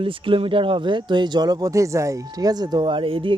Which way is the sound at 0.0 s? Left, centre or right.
Right.